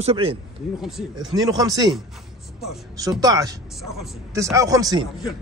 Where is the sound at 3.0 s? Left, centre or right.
Centre.